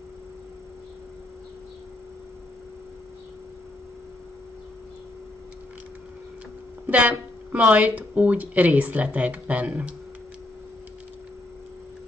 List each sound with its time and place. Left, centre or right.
6.9 s speech: right